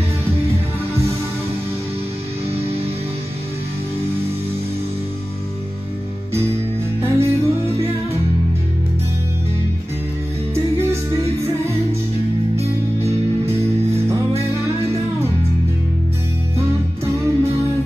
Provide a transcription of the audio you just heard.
Allez-vous bien? Do you speak French? Oh, well, I don't. Not on my.